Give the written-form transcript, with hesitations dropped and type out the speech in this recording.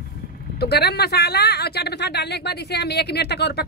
तो गरम मसाला और चाट मसाला डालने के बाद इसे हम 1 मिनट तक और।